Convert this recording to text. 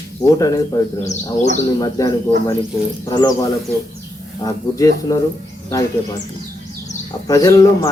Vote అనేది పవిత్రమైనది. ఆ ఓటుని మద్యానికో మనీకో ప్రలోభాలకు గురి చేస్తున్నారు రాజకీయ పార్టీలు. ఆ ప్రజల్లో.